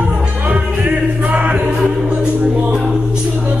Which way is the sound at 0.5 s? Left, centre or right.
Right.